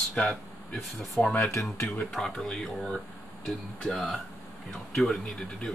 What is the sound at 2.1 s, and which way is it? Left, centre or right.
Speech, centre.